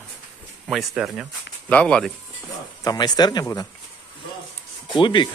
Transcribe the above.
Майстерня. Да, Владик? Там майстерня буде? Кубік?